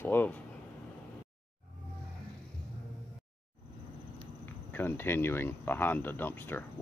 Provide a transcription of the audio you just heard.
Love. Continuing behind the dumpster.